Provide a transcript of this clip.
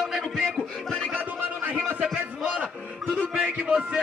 No beco, tá ligado, mano, na rima cê pede esmola. Tudo bem que você